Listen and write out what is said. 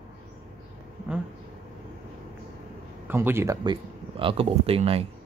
Đó. Không có gì đặc biệt ở cái bộ tiền này.